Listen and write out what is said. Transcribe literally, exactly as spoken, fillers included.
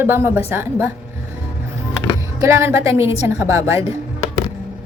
Ba mabasa? Ano ba? Kailangan ba ten minutes siya nakababad?